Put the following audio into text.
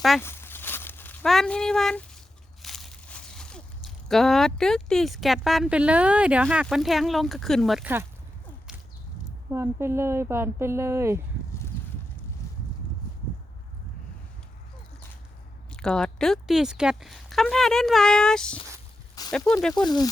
ไป หว่านที่นี่หว่าน Godt dygtig skat หว่านไปเลย เดี๋ยวฮากมันแทงลงก็ขึ้นหมดค่ะ หว่านไปเลย หว่านไปเลย Godt dygtig skat. Kom her den vej også. ไปพุ่น ไปพุ่น